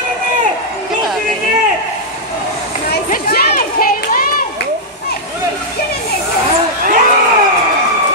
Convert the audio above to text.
Good job, Caleb! Get in there, Caleb!